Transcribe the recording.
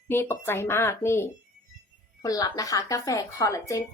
นี่ตกใจมากนี่ ผลลัพธ์นะคะ กาแฟคอลลาเจน